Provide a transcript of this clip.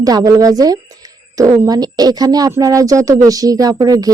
Double বাজে। তো মানে এখানে আপনারা যত বেশি কাপড়ের।